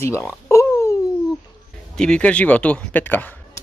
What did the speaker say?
Zibama. Ti bi kar živel tu, petka.